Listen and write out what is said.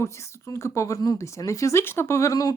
У ці стосунки повернутися. Не фізично повернутися.